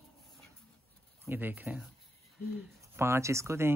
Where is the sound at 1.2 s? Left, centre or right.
Right.